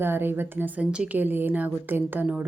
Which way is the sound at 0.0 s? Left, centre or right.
Right.